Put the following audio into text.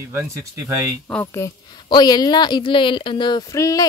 165. Okay. ஓ, எல்லா இதில் அந்த ஃப்ரில்ல.